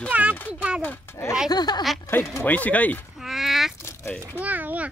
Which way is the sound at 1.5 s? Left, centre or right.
Left.